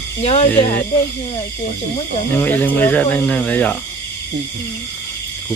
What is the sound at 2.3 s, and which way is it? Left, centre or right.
Speech, centre.